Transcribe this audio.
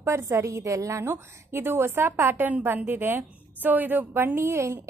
Copper ಝರಿ ಇದೆಲ್ಲಾನು. ಇದು ಹೊಸ pattern ಬಂದಿದೆ. ಸೊ ಇದು ಬನ್ನಿ.